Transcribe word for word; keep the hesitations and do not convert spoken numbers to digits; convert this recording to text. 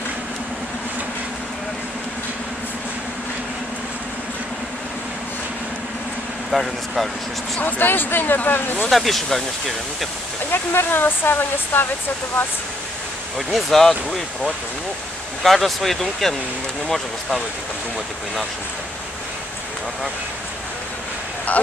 Навіть не скажу, щось. Ну, тиждень, напевно. Ну, та більше, да, ніж тиждень, ну тихо, тихо. А як мирне населення ставиться до вас? Одні за, другі проти. Ну, у кожного свої думки, ми ж не можемо заставити їх там думати по-інакшому. Там. А так.